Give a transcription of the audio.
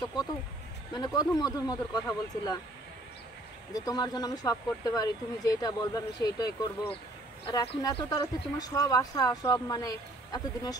তো কত মানে কত মধুর মধুর কথা বলছিলা যে তোমার জন্য আমি সব করতে পারি, তুমি যেটা বলবে আমি সেইটাই করব। আর এখন এত তাড়াতাড়ি তোমার সব আশা, সব মানে এতদিনের।